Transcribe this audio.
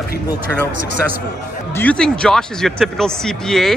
People turn out successful. Do you think Josh is your typical CPA?